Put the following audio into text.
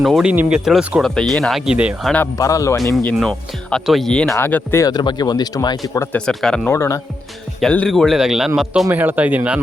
ನೋಡಿ ನಿಮಗೆ ತಿಳಿಸ್ಕೊಡುತ್ತೆ ಏನಾಗಿದೆ, ಹಣ ಬರಲ್ವ ನಿಮಗಿನ್ನು ಅಥವಾ ಏನಾಗತ್ತೆ, ಅದ್ರ ಬಗ್ಗೆ ಒಂದಿಷ್ಟು ಮಾಹಿತಿ ಕೊಡುತ್ತೆ ಸರ್ಕಾರ. ನೋಡೋಣ, ಎಲ್ರಿಗೂ ಒಳ್ಳೇದಾಗಲಿ. ನಾನು ಮತ್ತೊಮ್ಮೆ ಹೇಳ್ತಾ ಇದ್ದೀನಿ, ನಾನು.